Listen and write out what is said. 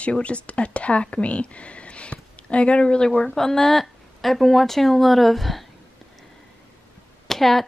She will just attack me. I gotta really work on that. I've been watching a lot of cat